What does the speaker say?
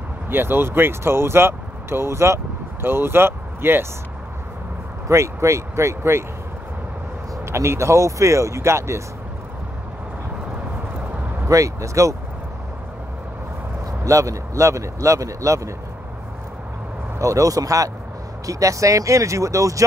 Yes, those greats. Toes up, toes up, toes up. Yes. Great, great, great, great. I need the whole field. You got this. Great. Let's go. Loving it, loving it, loving it, loving it. Oh, those some hot. Keep that same energy with those jumps.